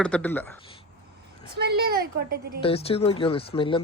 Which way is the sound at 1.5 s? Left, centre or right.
Right.